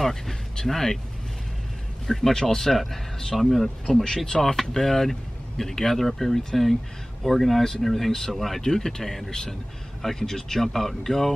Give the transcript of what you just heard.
Tonight, pretty much all set. So I'm going to pull my sheets off the bed, I'm going to gather up everything, organize it and everything, so when I do get to Anderson, I can just jump out and go.